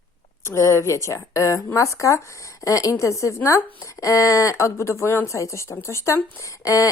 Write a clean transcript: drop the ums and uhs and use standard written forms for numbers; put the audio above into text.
Wiecie, maska intensywna, odbudowująca i coś tam, coś tam.